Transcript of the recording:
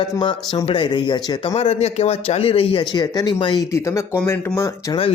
માં સંભળાઈ રહ્યા છે. તમારા ત્યાં કેવા ચાલી રહ્યા છે તેની માહિતી તમે કોમેન્ટમાં જણાવી.